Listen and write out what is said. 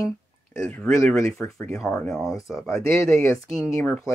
It's really, really freaking hard and all this stuff. I did a Scheme Gamer play.